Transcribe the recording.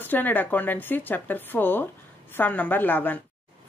Standard Accountancy, Chapter 4, Sum number 11.